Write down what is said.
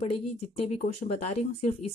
पड़ेगी। जितने भी क्वेश्चन बता रही हूँ सिर्फ इसी।